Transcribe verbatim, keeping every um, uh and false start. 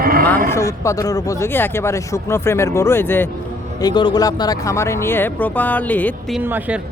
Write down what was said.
মাংস উৎপাদনের উপযোগী একেবারে শুকনো ফ্রেমের গরু। এই যে এই গরুগুলো আপনারা খামারে নিয়ে প্রপারলি তিন মাসের।